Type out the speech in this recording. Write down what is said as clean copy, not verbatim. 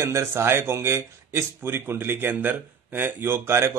अंदर सहायक होंगे इस पूरी कुंडली के अंदर योग कारक।